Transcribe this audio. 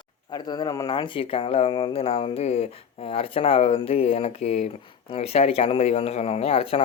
அடுத்து வந்து நம்ம நான்சி இருக்காங்கள்ல, அவங்க வந்து நான் வந்து அர்ச்சனாவை வந்து எனக்கு விசாரிக்க அனுமதி வேணும்னு சொன்னோடனே அர்ச்சனா.